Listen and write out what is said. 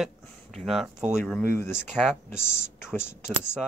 Do not fully remove this cap, just twist it to the side.